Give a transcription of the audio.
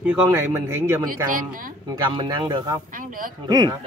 Như con này mình hiện giờ mình cầm mình ăn được không? Ăn được. Ăn được hả?